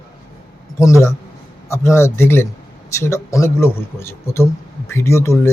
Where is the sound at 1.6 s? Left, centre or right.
Centre.